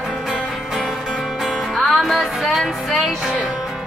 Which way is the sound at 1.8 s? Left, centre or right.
Centre.